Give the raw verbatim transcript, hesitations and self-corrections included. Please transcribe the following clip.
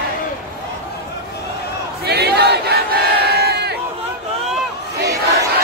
時代革命！